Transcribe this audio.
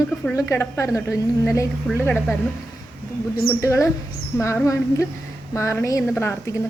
Full കിടപ്പായിരുന്നു കേട്ടോ. ഇന്നലെയൊക്കെ full കിടപ്പായിരുന്നു. അപ്പം ബുദ്ധിമുട്ടുകൾ മാറുവാണെങ്കിൽ മാറണേ എന്ന് പ്രാർത്ഥിക്കുന്നു.